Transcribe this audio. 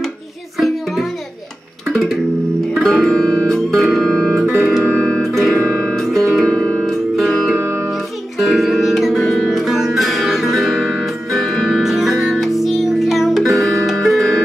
You can sing along of it. You can count counting numbers from 1 to 20. Can I see you count?